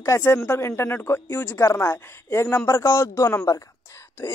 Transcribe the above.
कैसे मतलब इंटरनेट को यूज करना है, एक नंबर का और दो नंबर का। तो।